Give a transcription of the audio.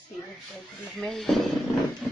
Sí, después los médicos.